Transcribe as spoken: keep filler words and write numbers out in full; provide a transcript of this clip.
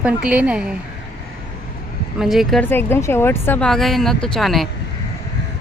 पण क्लीन आहे. म्हणजे इकडचा एकदम शेवटचा भाग आहे ना, तो छान आहे.